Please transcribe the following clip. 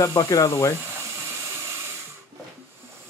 That bucket out of the way.